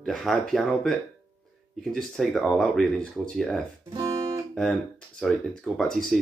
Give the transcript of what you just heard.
The high piano bit, you can just take that all out really and just go to your F. Sorry, go back to your C.